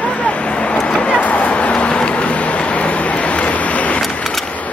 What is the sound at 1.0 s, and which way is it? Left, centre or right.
Vehicle, left.